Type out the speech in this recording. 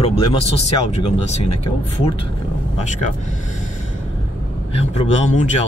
Problema social, digamos assim, né? Que é o furto. Eu acho que é um problema mundial.